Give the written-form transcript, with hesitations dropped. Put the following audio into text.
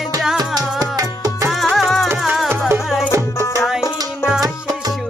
যায়, চাই না সে।